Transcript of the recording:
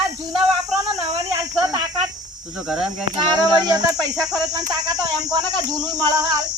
જૂના વાપરો ને નવાની હાલ છે તાકાત. તું તો ઘરે એમ કહે કે નવું તારે વળી અત્યારે પૈસા ખર્ચવાની તાકાત હોય એમ કોને કે જૂનું મળે હાલ.